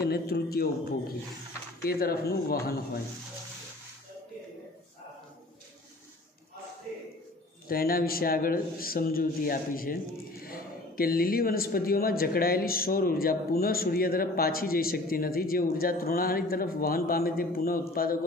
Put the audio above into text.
અને તૃતીય ઉપભોગી એ તરફનું વહન હોય. તો એના વિશે આગળ સમજૂતી આપી છે કે લીલી વનસ્પતિઓમાં જકડાયેલી સૌર ઉર્જા પુનઃ સૂર્ય તરફ પાછી જઈ શકતી નથી. જે ઉર્જા તૃણાહારી તરફ વહન પામે તે પુનઃ ઉત્પાદકો.